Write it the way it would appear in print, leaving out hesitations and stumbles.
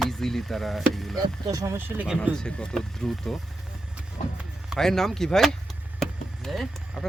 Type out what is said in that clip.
Easily তারা এইগুলা এত সমস্যা হলে কেমনে? বানাচ্ছে, কত দ্রুত। ভাইয়ের নাম কি ভাই? আপনার?